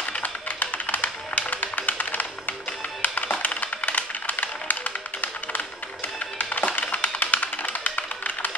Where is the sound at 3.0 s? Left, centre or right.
Left.